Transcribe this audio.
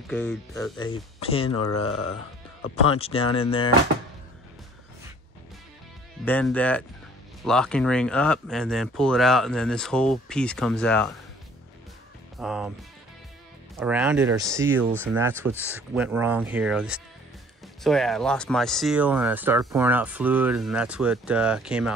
A pin or a punch down in there, bend that locking ring up and then pull it out, and then this whole piece comes out. Around it are seals, and that's what's went wrong here. So yeah, I lost my seal and I started pouring out fluid, and that's what came out.